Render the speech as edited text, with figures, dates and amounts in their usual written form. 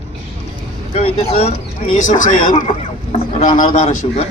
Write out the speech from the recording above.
कवितेचं मी युसुफ सय्यद, राहणार धाराशिवकर.